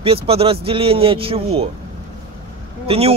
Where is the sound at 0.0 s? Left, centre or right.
Centre.